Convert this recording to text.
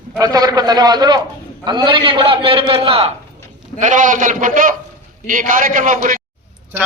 ప్రతి ఒక్కరికి ధన్యవాదాలు. అందరికీ కూడా పేరు పేరున ధన్యవాదాలు తెలుపుకుంటూ ఈ కార్యక్రమం గురించి.